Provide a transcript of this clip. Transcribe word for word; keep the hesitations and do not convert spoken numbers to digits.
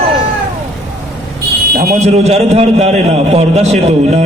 নামাজ রোজার ধার ধারে না, পর্দা সে তো।